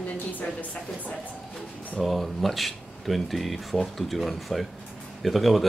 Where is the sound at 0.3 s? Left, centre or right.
Left.